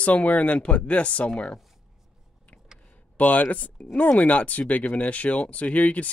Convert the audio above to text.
Somewhere and then put this somewhere. But it's normally not too big of an issue. So here you can see.